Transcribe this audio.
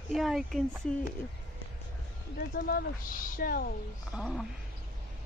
Yeah, I can see. There's a lot of shells.